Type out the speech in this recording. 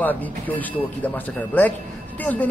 VIP que eu estou aqui da Mastercard Black, você tem os benefícios.